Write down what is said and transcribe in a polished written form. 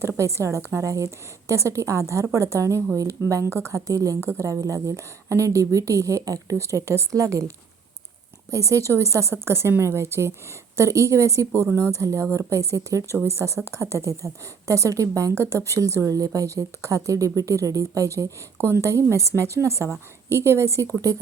तर पैसे अडकणार आहेत. त्यासाठी आधार पडताळणी होईल, बँक खाते लिंक करावे लागेल आणि DBT हे ॲक्टिव्ह स्टेटस लागेल. पैसे 24 तासात कसे मिळवायचे? तर eKYC पूर्ण झाल्यावर पैसे थेट 24 तासात खात्यात येतात. त्यासाठी बँक तपशील जुळले पाहिजेत, खाते DBT ready पाहिजे, कोणताही मिसमॅच नसावा. eKYC कुठे?